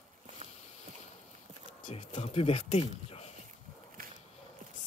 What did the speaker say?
Tu es en puberté, là.